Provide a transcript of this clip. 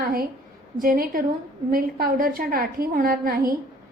आहे, जेणेकरून मिल्क पावडरच्या गाठी होणार नाही.